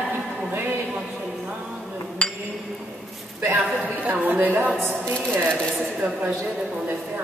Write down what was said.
Qui pourrait éventuellement devenir... Bien, en fait, oui, on a l'heure du thé. Ça, c'est un projet qu'on a fait.